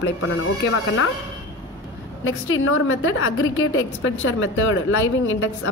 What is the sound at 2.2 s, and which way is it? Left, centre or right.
A woman's voice, left.